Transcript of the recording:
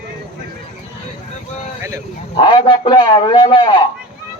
आज आपल्या आरळ्याला.